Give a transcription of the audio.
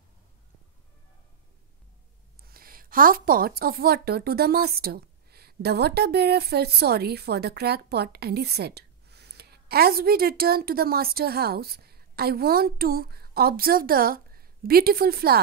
Half pots of water to the master. The water bearer felt sorry for the cracked pot and he said, "As we return to the master house, I want to observe the beautiful flower.